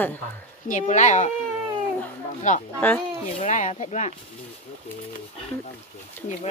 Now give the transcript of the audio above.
Nhảy bù lại à? Lọ. Nhảy bù lại à, thật đoan. Nhảy.